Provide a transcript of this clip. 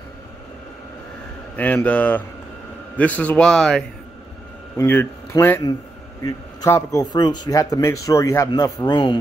And this is why when you're planting your tropical fruits, you have to make sure you have enough room.